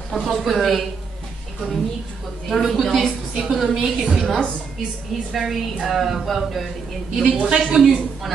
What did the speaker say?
En tant Du que côté économique, du côté dans le côté finance, tout ça. Économique et finance. He's very well known in Il est très connu. En